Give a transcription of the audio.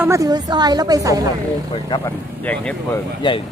มาถือซอยแล้วไปใส่ล่ะ เปิดครับ อันแกงเห็ดเผิ้งใหญ่